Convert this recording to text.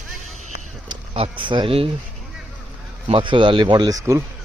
Aksail Maksud Ali model school.